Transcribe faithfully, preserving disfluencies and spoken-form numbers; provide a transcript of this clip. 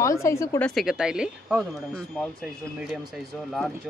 Small size ಕೂಡ ಸಿಗುತ್ತಾ ಇಲ್ಲಿ? ಹೌದು madam, small size, medium size, large.